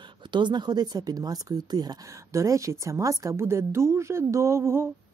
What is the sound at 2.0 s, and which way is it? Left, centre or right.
A woman's voice, right.